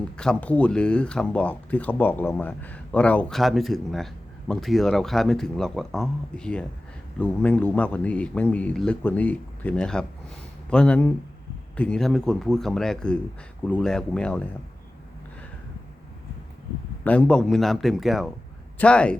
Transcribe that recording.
คำพูดหรือคำบอกที่เขาบอกเรามา เราคาดไม่ถึงนะ บางทีเราคาดไม่ถึงหรอกว่าอ๋อเฮียรู้แม่งรู้มากกว่านี้อีกแม่งมีลึกกว่านี้อีกเห็นไหมครับ เพราะฉะนั้น ถึงที่ท่านไม่ควรพูดคำแรกคือ กูรู้แล้วกูไม่เอาแล้ว ไหนมึงบอกมีน้ำเต็มแก้ว ใช่